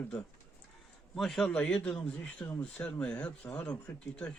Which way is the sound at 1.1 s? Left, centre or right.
Centre.